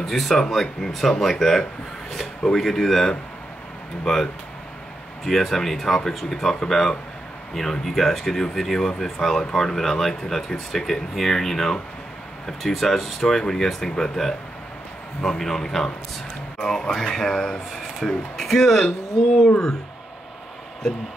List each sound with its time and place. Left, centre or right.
0.0 s speech: centre